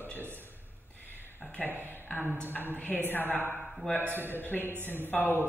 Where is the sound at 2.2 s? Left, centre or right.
Right.